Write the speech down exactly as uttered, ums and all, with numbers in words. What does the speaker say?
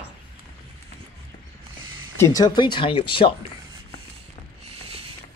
警车非常有效率。